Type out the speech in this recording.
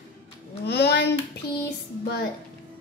One piece, but.